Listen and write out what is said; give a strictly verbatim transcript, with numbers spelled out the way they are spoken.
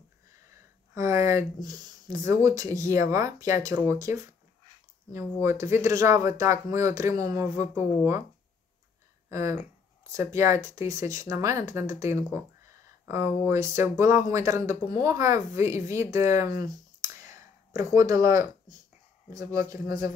Е, Звуть Єва, п'ять років. Вот. Від держави так, ми отримуємо В П О. Е, Це п'ять тисяч на мене та на дитинку. Е, Ось. Була гуманітарна допомога від, ем, приходила, забула, як їх називають.